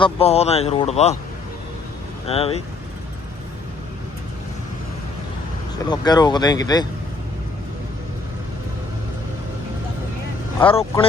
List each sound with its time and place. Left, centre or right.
0.0 s speech: left
2.2 s speech: left
5.9 s speech: centre
10.7 s speech: centre